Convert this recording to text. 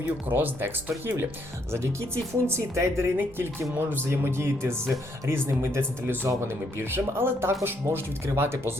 Cross-DEX торгівлі. Завдяки цій функції трейдери не тільки можуть взаємодіяти з різними децентралізованими біржами, але також можуть відкривати позиції.